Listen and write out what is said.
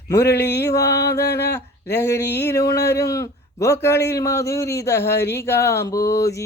മുരളീവാദന ലഹരിയിലുണരും ഗോക്കളിൽ മധുരിത Harikambhoji.